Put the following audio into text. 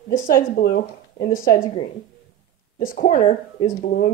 This side's blue, and this side's green. This corner is blue and